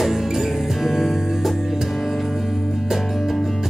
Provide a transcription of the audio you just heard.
흔들려.